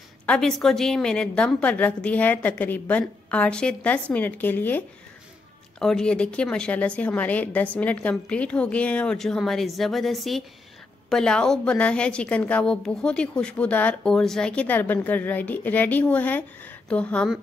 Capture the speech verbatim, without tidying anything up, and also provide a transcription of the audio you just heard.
अब इसको जी मैंने दम पर रख दी है तकरीबन आठ से दस मिनट के लिए। और ये देखिए माशाल्लाह से हमारे दस मिनट कंप्लीट हो गए हैं और जो हमारी ज़बरदस्ती पुलाव बना है चिकन का वो बहुत ही खुशबूदार और जायकेदार बनकर रेडी रेडी हुआ है। तो हम।